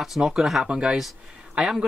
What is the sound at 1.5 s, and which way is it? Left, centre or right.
Speech, centre.